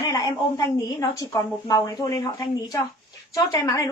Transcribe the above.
Này là em ôm thanh lý, nó chỉ còn một màu này thôi nên họ thanh lý cho. Chốt cho em mã này.